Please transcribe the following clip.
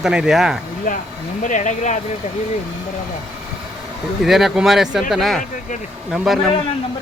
ಅಂತಾನೆ ಇದೆಯಾ? ಇಲ್ಲ, ನಂಬರ್ ಎಡಗಿಲ್ಲ, ಆದ್ರೆ ತೆಗೀರಿ ನಂಬರ್ ಅದ. ಇದೇನಾ ಕುಮಾರ್ ಎಸ್ ಅಂತನಾ? ನಂಬರ್? ನನ್ನ ನಂಬರ್.